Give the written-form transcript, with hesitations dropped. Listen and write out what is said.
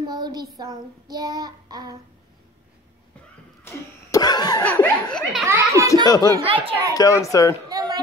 Modi song. Yeah. Kellen's turn.